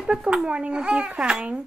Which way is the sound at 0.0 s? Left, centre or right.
Centre.